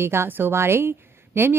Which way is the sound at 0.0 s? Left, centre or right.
Right.